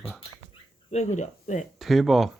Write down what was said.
왜 그래? 왜? 대박.